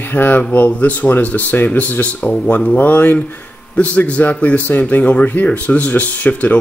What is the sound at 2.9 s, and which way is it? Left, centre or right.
Speech, left.